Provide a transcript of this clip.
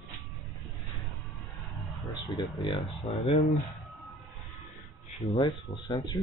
First we get the slide in. Few lights, full sensors.